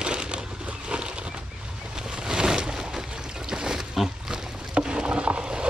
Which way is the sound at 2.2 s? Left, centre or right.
Centre.